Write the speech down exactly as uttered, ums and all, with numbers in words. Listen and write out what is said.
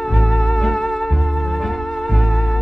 (no speech)